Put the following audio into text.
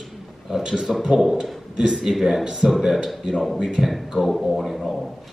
To support this event so that we can go on and on.